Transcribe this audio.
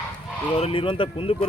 ಈಗ ಅವರಲ್ಲಿರುವಂಥ ಕುಂದು.